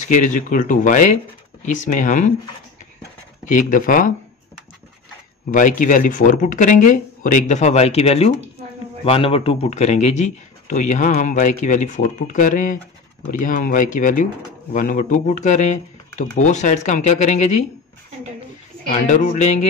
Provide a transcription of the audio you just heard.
Square is equal to y, इसमें हम एक दफ़ा y की वैल्यू 4 पुट करेंगे और एक दफ़ा y की वैल्यू 1/2 पुट करेंगे जी। तो यहाँ हम y की वैल्यू 4 पुट कर रहे हैं और यहाँ हम y की वैल्यू 1/2 पुट कर रहे हैं। तो बोथ साइड्स का हम क्या करेंगे जी, अंडर रूट लेंगे।